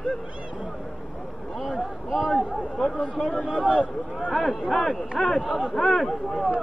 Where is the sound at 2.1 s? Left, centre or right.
Centre.